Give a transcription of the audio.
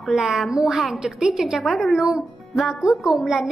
Là mua hàng trực tiếp trên trang web đó luôn. Và cuối cùng là.